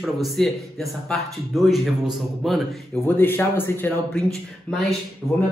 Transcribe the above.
Para você dessa parte 2 de Revolução Cubana, eu vou deixar você tirar o print, mas eu vou me